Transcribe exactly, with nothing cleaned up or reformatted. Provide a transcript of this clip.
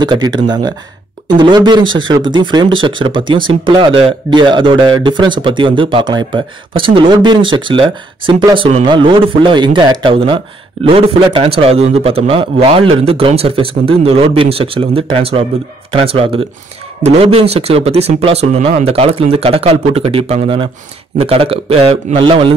கட்டிட்டு இருந்தாங்க. இந்த லோட் பேரிங் ஸ்ட்ரக்சரை பற்றியும் ஃப்ரேம்டு ஸ்ட்ரக்சரை பற்றியும் சிம்பிளாக அதை அதோட டிஃப்ரென்ஸை பற்றி வந்து பார்க்கலாம். இப்போ ஃபர்ஸ்ட் இந்த லோட் பேரிங் ஸ்ட்ரக்சரில் சிம்பிளாக சொல்லணும்னா லோடு ஃபுல்லாக எங்கே ஆக்ட் ஆகுதுன்னா லோடு ஃபுல்லாக ட்ரான்ஸ்ஃபர் ஆகுது வந்து பார்த்தோம்னா வால்ல இருந்து கிரவுண்ட் சர்ஃபேஸ்க்கு வந்து இந்த லோட் பேரிங் ஸ்ட்ரக்சரில் வந்து ட்ரான்ஸ்ஃபர் ஆகுது ட்ரான்ஸ்ஃபர் ஆகுது. இந்த லோட் பேரிங் ஸ்ட்ரக்சரை பற்றி சிம்பிளாக சொல்லணும்னா அந்த காலத்துல இருந்து கடக்கால் போட்டு கட்டியிருப்பாங்க தானே. இந்த கடக்க நல்லா வந்து.